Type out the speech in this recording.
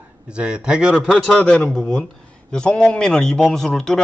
이제 대결을 펼쳐야 되는 부분. 이제 송홍민은 이범수를 뚫어야